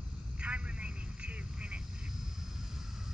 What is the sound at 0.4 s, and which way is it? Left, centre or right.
Telephone, right.